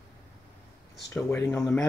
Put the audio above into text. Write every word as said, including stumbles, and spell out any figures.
Still waiting on the